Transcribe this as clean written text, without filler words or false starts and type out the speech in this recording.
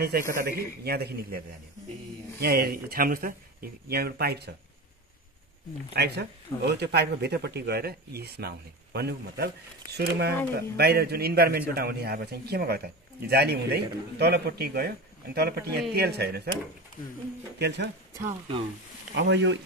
चाहिँ कतादेखि यहाँदेखि निक्लेर जाने। यहाँ छाम्नुहोस् त, यहाँ एउटा पाइप छ, पाइप छ हो, त्यो पाइपको भित्रपट्टि गएर यसमा आउने। भन्नुको मतलब सुरुमा बाहिर जुन इन्भाइरोमेन्टबाट आउने हावा चाहिँ केमा गयो त? जाली हुँदै तलपट्टि गयो, अनि तलपट्टि यहाँ तेल छ, हेर्नुहोस् त, तेल छ। अब यो।